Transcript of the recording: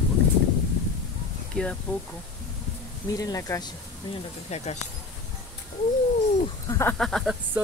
Queda poco. Miren la calle, miren lo que es la calle.